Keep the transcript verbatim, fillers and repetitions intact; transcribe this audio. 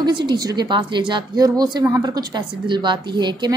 किसी टीचर के पास ले जाती है और वो उसे वहाँ पर कुछ पैसे दिलवाती है कि मैं।